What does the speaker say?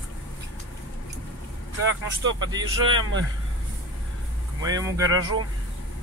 Так, ну что, подъезжаем мы к моему гаражу.